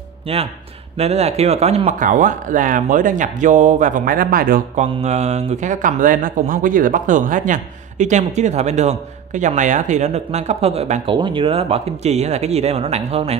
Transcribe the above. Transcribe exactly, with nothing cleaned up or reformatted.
nha. Nên là khi mà có những mật khẩu á, là mới đăng nhập vô và phần máy đánh bài được, còn người khác có cầm lên nó cũng không có gì là bất thường hết nha. Y chang một chiếc điện thoại bình thường. Cái dòng này á, thì nó được nâng cấp hơn cái bản cũ, hình như nó bỏ thêm chì hay là cái gì đây mà nó nặng hơn này.